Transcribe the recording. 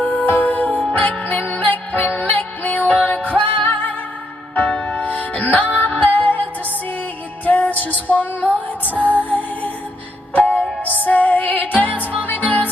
Make me, make me, make me wanna cry. And I beg to see you dance just one more time. They say, dance for me, dance.